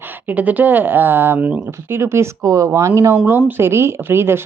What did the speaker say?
கிட்டத்தட்ட 50 ருபீஸ்க்கு வாங்கினவங்களும் சரி, ஃப்ரீ தர்ஷனம்.